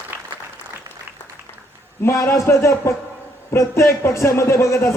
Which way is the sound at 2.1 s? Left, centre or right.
Left.